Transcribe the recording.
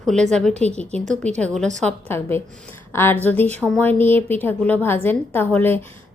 ফুলে যাবে ঠিকই, কিন্তু পিঠাগুলো সফট থাকবে। আর যদি সময় নিয়ে পিঠাগুলো ভাজেন তাহলে